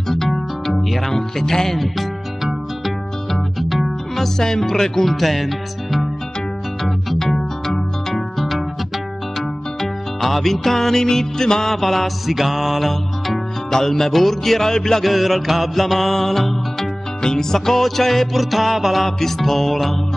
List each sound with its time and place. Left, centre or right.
0.3 s music: centre
1.1 s speech: centre
2.8 s music: centre
4.2 s speech: centre
6.8 s music: centre
7.2 s music: centre
8.1 s music: centre
9.8 s music: centre
11.7 s music: centre
13.7 s speech: centre
15.1 s music: centre
17.2 s speech: centre
18.3 s music: centre
19.0 s speech: centre